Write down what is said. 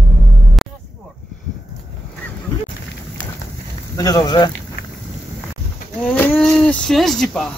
Będzie dobrze. Się z jeepa.